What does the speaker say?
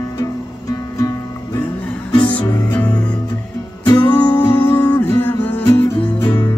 Well, I swear, don't have a